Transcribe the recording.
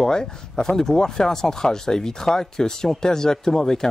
Afin de pouvoir faire un centrage. Ça évitera que si on perce directement avec un